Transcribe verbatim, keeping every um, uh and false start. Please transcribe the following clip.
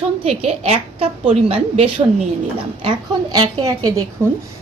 থেকে এক কাপ পরিমাণ বেসন নিয়ে নিলাম। এখন একে একে দেখুন।